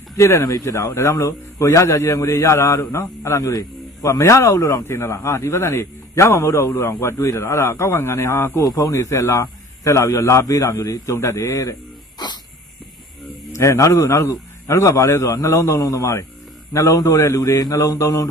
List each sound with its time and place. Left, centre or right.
0.2 s a man's voice: left
0.9 s a man's voice: left
2.8 s a man's voice: left
3.3 s a man's voice: left
4.8 s a man's voice: left
7.2 s a man's voice: left
8.6 s a man's voice: left
10.5 s a man's voice: left
11.1 s a man's voice: left
13.5 s a man's voice: left
16.0 s a man's voice: left
16.7 s a man's voice: left